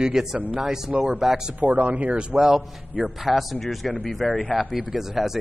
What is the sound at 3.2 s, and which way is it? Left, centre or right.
Speech, centre.